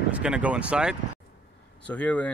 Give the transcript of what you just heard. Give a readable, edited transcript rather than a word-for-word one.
It's gonna go inside. So here we're